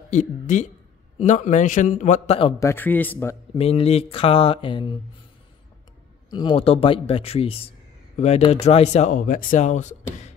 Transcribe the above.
It did not mention what type of batteries, but mainly car and motorbike batteries, whether dry cell or wet cells.